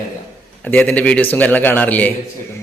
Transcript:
അദ്ദേഹത്തിന്റെ വീഡിയോസും കാര്യങ്ങളൊക്കെ കാണാറില്ലേ?